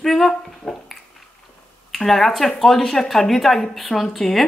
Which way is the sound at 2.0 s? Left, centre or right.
Centre.